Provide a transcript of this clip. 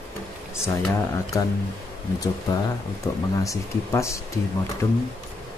Saya akan mencoba untuk mengasih kipas di modem.